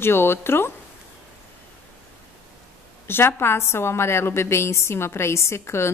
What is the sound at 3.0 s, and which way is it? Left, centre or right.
A woman's voice, left.